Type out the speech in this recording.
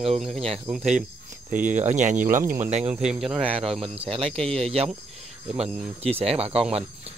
Ương cái nhà, ương thêm thì ở nhà nhiều lắm nhưng mình đang ương thêm cho nó ra rồi mình sẽ lấy cái giống để mình chia sẻ bà con mình.